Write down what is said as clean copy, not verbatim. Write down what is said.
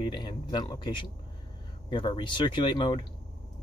And vent location. We have our recirculate mode.